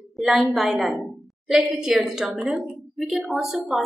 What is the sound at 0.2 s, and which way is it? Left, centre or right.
A woman's voice, centre.